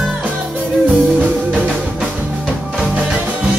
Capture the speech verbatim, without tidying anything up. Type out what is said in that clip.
ってる。